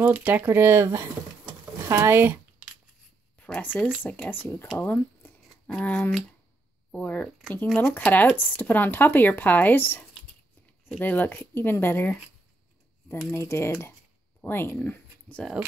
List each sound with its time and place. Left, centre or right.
0.0 s speech: right
3.6 s speech: left
13.3 s speech: left